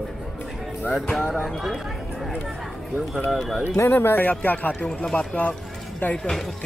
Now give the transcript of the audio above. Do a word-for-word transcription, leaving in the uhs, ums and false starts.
बैठ जा आराम से, क्यों खड़ा है भाई? नहीं नहीं, मैं आप क्या खाते हो, मतलब आपका डाइट?